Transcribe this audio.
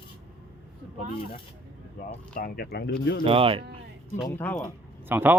พอดีนะว้าวต่างจากหลังเดิมเยอะเลย ใช่ สองเท่าอ่ะ สองเท่า